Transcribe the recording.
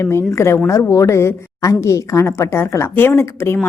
என்கிற உணர்வோடு அங்கே காணப்பட்டார்களாம். தேவனுக்கு பிரியமான.